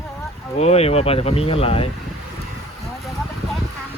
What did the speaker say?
โอ้ย ว่าไปแต่เขามีเงินหลาย เดี๋ยวก็ไปแคะตัง